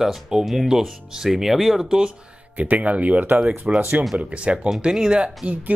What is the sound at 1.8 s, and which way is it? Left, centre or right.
Speech, right.